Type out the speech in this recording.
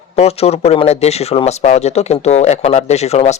প্রচুর পরিমাণে দেশি শোল মাছ পাওয়া যেত, কিন্তু এখন আর দেশি শোল মাছ